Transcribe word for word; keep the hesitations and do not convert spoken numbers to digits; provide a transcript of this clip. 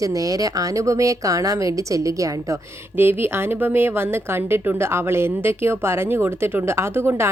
നേരെ അനുപമയെ കാണാൻ വേണ്ടി ചെല്ലുകയാണ് കേട്ടോ. രവി അനുപമയെ വന്ന് കണ്ടിട്ടുണ്ട്. അവൾ എന്തൊക്കെയോ പറഞ്ഞു കൊടുത്തിട്ടുണ്ട്. അതുകൊണ്ടാണ്.